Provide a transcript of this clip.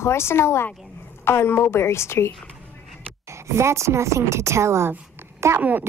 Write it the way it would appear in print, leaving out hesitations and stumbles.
Horse and a wagon. On Mulberry Street. That's nothing to tell of. That won't.